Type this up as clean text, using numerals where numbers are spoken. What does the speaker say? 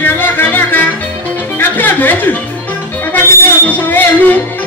Alága ẹkú àdójì ọba tí wọ́n sọ Sanwó-Olú.